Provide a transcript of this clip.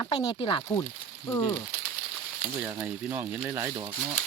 ไปแน่ติล่ะพุ่น เออ ผมก็อยากให้พี่น้องเห็นหลายๆดอกเนาะ